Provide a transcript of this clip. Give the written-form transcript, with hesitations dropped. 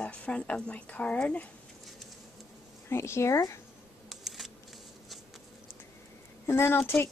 Front of my card right here. And then I'll take